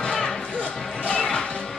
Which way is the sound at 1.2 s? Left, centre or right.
Centre.